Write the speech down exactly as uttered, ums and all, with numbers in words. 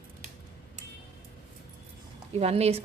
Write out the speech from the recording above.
ఇవన్నీ వేసి.